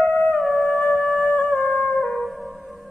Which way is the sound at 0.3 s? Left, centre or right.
Centre.